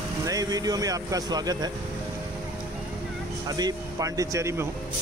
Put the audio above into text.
नए वीडियो में आपका स्वागत है। अभी पांडिचेरी में हूँ।